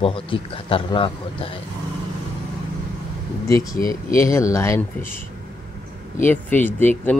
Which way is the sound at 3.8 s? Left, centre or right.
Centre.